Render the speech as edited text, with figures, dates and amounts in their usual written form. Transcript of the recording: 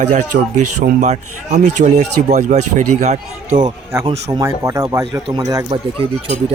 2024 সোমবার আমি চলে এসেছি বজবজ ফেরিঘাট। তো এখন সময় কটা বাজলো তোমাদের একবার দেখিয়ে দিই ছবিটা।